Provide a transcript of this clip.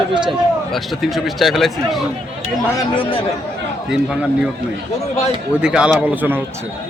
লাস্টে 320 চাই ফেলাইছিস। তিন ভাঙার নিয়ত নেই। ওইদিকে আলাপ আলোচনা হচ্ছে।